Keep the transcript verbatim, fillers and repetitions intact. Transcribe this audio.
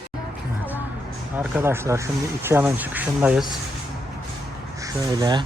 Evet. Arkadaşlar, şimdi Ikea'nın çıkışındayız. Şöyle.